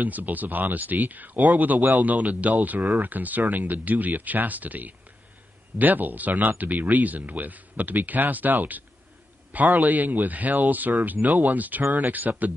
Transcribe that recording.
Principles of honesty, or with a well-known adulterer concerning the duty of chastity. Devils are not to be reasoned with, but to be cast out. Parleying with hell serves no one's turn except the